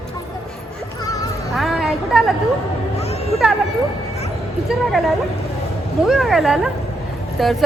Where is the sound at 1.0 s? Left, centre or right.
Centre.